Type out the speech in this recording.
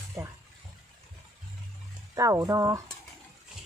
จ้ะ เก้าหน่อ